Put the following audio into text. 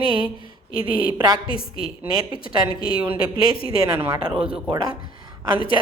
ఇది ప్రాక్టీస్కి నేర్పించడానికి ఉండే ప్లేస్ ఇదేనమాట రోజు కూడా. అందుచేత.